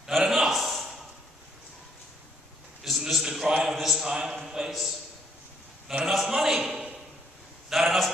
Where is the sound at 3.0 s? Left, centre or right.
Centre.